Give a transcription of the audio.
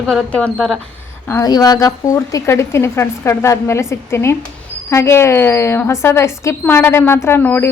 ಬರುತ್ತೆ ಒಂಥರ. ಇವಾಗ ಪೂರ್ತಿ ಕಡಿತೀನಿ ಫ್ರೆಂಡ್ಸ್, ಕಡ್ದಾದ್ಮೇಲೆ ಸಿಗ್ತೀನಿ. ಹಾಗೆ ಹೊಸದಾಗಿ ಸ್ಕಿಪ್ ಮಾಡದೆ ಮಾತ್ರ ನೋಡಿ.